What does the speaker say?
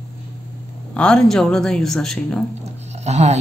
Orange அவ்வளோதான் use ஆ ஷைலு? ஆஹா.